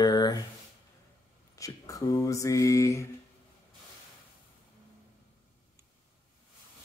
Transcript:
Jacuzzi.